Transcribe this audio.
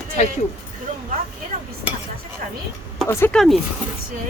잘 키우고. 그런가? 걔랑 비슷한가 색감이? 어, 색감이. 그치.